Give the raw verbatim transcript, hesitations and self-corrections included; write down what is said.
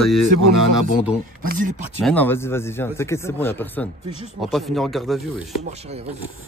Ça y est, on a un abandon. Vas-y, il est parti. Mais non, vas-y, vas-y, viens. T'inquiète, c'est bon, y a personne. Fais juste On va pas finir en garde à vue, wesh. Marche arrière, vas-y.